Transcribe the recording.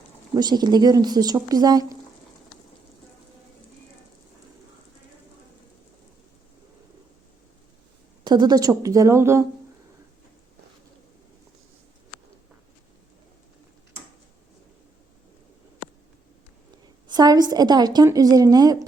Bu şekilde görüntüsü çok güzel. Tadı da çok güzel oldu. Servis ederken üzerine